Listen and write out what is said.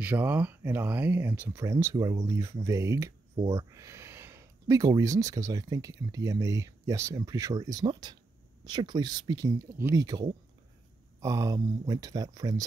Ja and I and some friends who I will leave vague for legal reasons, because I think MDMA, yes, I'm pretty sure, is not, strictly speaking, legal, went to that friend's